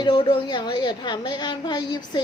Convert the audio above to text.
ดูดวงอย่างละเอียดถามไม่อั้นไพ่ยิปซี